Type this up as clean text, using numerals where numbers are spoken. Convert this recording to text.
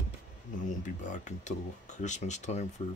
I won't be back until Christmas time for